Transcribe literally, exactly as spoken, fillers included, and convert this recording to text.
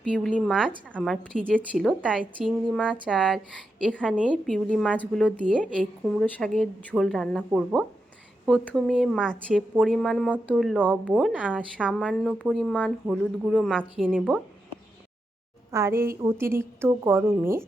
পিউলি মাছ আমার ফ্রিজে ছিল, তাই চিংড়ি মাছ আর এখানে পিউলি মাছগুলো দিয়ে এই কুমড়ো শাকের ঝোল রান্না করব। প্রথমে মাছে পরিমাণ মতো লবণ আর সামান্য পরিমাণ হলুদ গুঁড়ো মাখিয়ে নেব। আর এই অতিরিক্ত গরমে।